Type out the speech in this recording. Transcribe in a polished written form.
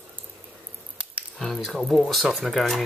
He's got a water softener going